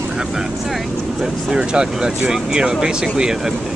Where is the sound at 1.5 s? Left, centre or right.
Centre.